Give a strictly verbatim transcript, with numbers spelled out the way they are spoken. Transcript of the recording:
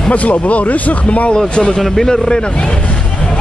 Maar ze lopen wel rustig. Normaal zullen ze naar binnen rennen.